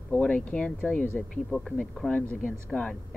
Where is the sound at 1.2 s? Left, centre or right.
Centre.